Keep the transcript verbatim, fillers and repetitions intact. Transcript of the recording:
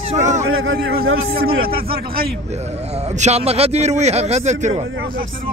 غادي يعودها ب ستمية. ان شاء الله غادي يرويها، غادا تروى.